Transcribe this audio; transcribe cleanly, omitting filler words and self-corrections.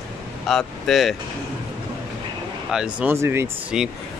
Até às 11h25.